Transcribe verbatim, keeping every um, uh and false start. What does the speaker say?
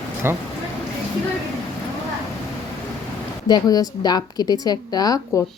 খাও। দেখো জাস্ট ডাব কেটেছে একটা, কত।